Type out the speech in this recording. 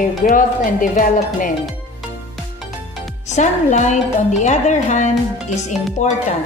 Growth and development. Sunlight, on the other hand, is important.